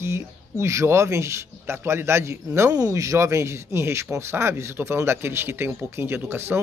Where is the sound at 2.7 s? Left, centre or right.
Right.